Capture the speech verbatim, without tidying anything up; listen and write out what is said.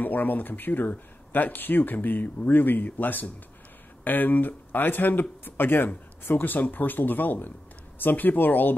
Or I'm on the computer, that cue can be really lessened. And I tend to, again, focus on personal development. Some people are all